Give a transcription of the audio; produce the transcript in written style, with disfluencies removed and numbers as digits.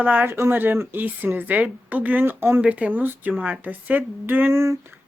Umarım iyisinizdir. Bugün 11 Temmuz Cumartesi. Dün